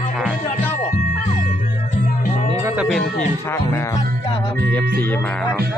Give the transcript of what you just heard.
ช่าง นี่ก็จะเป็นทีมช่างนะครับมี FC มาเนาะ